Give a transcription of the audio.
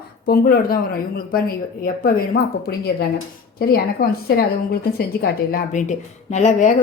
பொங்கலோடு தான் வரும். இவங்களுக்கு பாருங்கள், எப்போ வேணுமோ அப்போ பிடுங்கிடுறாங்க. சரி, எனக்கும் வந்து சரி அதை உங்களுக்கும் செஞ்சு காட்டிடலாம் அப்படின்ட்டு நல்லா வேக.